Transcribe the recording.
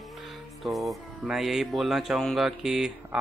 तो मैं यही बोलना चाहूँगा कि।